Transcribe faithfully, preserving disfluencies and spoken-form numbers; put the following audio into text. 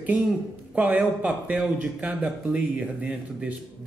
Quem, qual é o papel de cada player dentro desse,